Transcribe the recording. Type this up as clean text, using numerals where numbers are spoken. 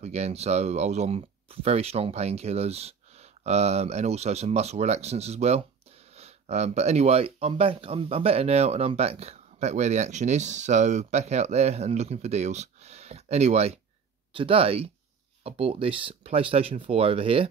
Again. So I was on very strong painkillers and also some muscle relaxants as well. But anyway, I'm back. I'm better now, and I'm back where the action is. So back out there and looking for deals. Anyway, today I bought this PlayStation 4 over here.